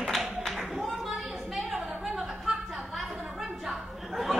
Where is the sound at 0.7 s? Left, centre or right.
Centre.